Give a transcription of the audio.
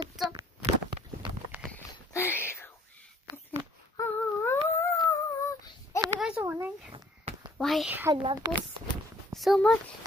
If you guys are wondering why I love this so much,